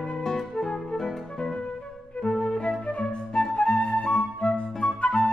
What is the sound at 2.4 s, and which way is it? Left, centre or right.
Music, left.